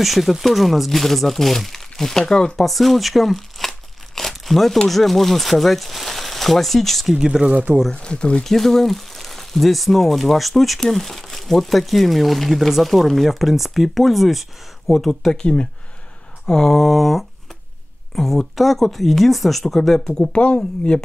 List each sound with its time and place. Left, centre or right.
0.0 s speech: centre
7.2 s speech: centre
7.9 s speech: centre
8.5 s speech: centre
15.3 s speech: centre
20.3 s speech: left